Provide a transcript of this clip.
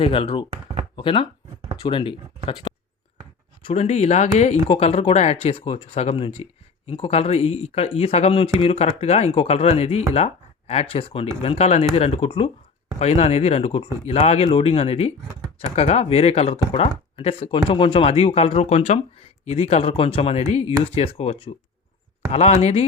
చేయగలరు. ఓకేనా? చూడండి, ఖచ్చితంగా చూడండి. ఇలాగే ఇంకో కలర్ కూడా యాడ్ చేసుకోవచ్చు. సగం నుంచి ఇంకో కలర్ ఇక్కడ ఈ సగం నుంచి మీరు కరెక్ట్గా ఇంకో కలర్ అనేది ఇలా యాడ్ చేసుకోండి. వెనకాల అనేది 2 కుట్లు, పైన అనేది 2 కుట్లు. ఇలాగే లోడింగ్ అనేది చక్కగా వేరే కలర్తో కూడా, అంటే కొంచెం కొంచెం అది కలరు కొంచెం ఇది కలర్ కొంచెం అనేది యూస్ చేసుకోవచ్చు. అలా అనేది.